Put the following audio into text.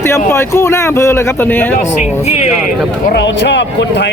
เตรียมปล่อยกู้หน้าอำเภอเลยครับตอนนี้ แล้วก็สิ่งที่ โอ้โหสุดยอดครับ เราชอบคนไทย